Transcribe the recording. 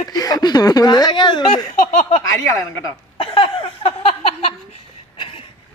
3. അരി കളയണം കേട്ടോ.